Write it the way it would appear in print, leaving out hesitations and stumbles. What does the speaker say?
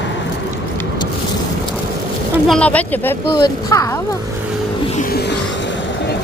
Mà nó bé chỉ bé bươn thả mà.